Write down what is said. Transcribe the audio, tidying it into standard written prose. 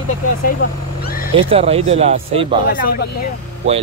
¿De qué ceiba? Esta raíz de la ceiba. De la ceiba aquella.